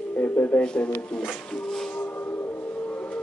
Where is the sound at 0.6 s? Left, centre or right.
Centre.